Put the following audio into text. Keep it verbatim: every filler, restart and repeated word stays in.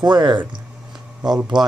Squared. Multiply.